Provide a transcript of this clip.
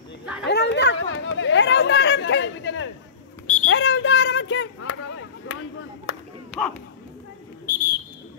ए राहुल दा, ए राहुल दा, आराम खेल। ए राहुल दा, आराम खेल।